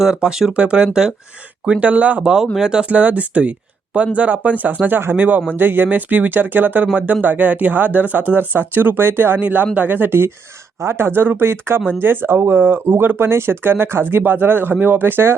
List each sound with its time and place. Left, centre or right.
0.0 s speech: centre
2.6 s speech: centre
2.9 s speech: right
4.9 s speech: right
5.1 s speech: right
9.4 s speech: right